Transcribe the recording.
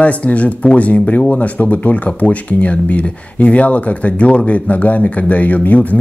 Лежит в позе эмбриона, чтобы только почки не отбили. И вяло как-то дергает ногами, когда ее бьют.